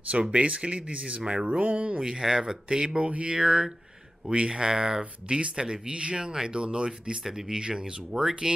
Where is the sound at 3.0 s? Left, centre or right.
Right.